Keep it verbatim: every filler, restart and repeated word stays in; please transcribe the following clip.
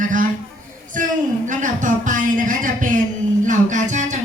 นะคะ ซึ่งลำดับต่อไปนะคะจะเป็นเหล่ากาชาดจัง